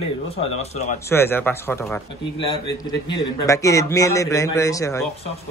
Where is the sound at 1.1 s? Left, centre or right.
Centre.